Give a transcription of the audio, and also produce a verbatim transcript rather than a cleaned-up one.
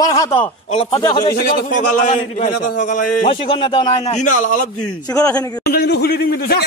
খা তই। অলপ সদায় সদায় শিখৰ খুলি মোক আলা নিদিবা। মই শিখৰ নেদাও, নাই নাই। দি না অলপ দি। শিখৰ আছে নেকি? কিন্তু খুলি দিম কিন্তু।